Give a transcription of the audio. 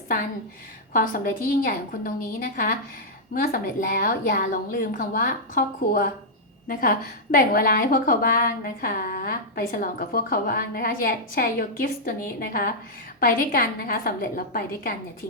Sun ความสำเร็จที่ยิ่งใหญ่ของคุณตรงนี้นะคะ เมื่อสำเร็จแล้วอย่าหลงลืมคำว่าครอบครัว นะคะ แบ่งเวลาให้พวกเขาบ้างนะคะ ไปฉลองกับพวกเขาบ้างนะคะ share your gifts ตัวนี้นะคะ ไปด้วยกันนะคะสำเร็จแล้วไปด้วยกันอย่าทิ้ง